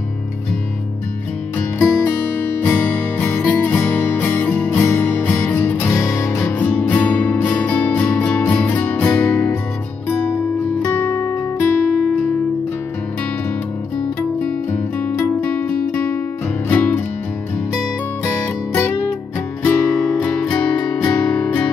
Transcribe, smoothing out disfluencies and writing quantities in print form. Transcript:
(no speech)